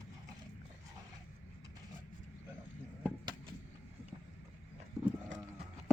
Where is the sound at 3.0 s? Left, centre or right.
Centre.